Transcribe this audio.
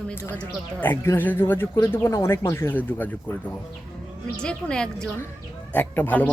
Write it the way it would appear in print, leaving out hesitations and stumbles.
যোগাযোগ করতে হবে। একজনের সাথে যোগাযোগ করে দেবো না অনেক মানুষের সাথে যোগাযোগ করে দেবো? যে কোনো একজন। একটা ভালো।